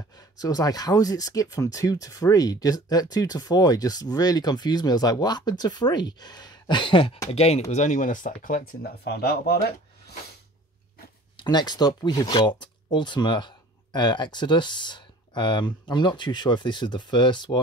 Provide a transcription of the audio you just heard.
So it was like, how is it skipped from 2 to 3? Just 2 to 4. It just really confused me. I was like, what happened to 3? Again, it was only when I started collecting that I found out about it. Next up, we have got Ultima Exodus. I'm not too sure if this is the first one.